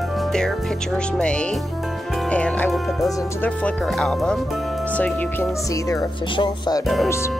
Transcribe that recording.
Their pictures made, and I will put those into their Flickr album so you can see their official photos.